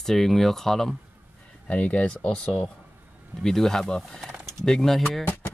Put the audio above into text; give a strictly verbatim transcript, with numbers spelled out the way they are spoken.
Steering wheel column. And you guys also, we do have a big nut here.